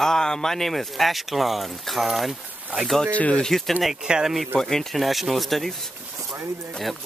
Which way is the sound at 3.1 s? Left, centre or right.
Left.